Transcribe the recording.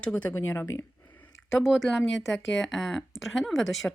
Dlaczego tego nie robi? To było dla mnie takie trochę nowe doświadczenie.